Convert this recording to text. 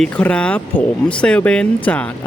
ครับผมเซลเบนจาก